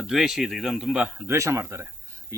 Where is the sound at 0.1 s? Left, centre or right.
Centre.